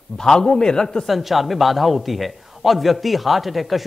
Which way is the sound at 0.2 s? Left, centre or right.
Centre.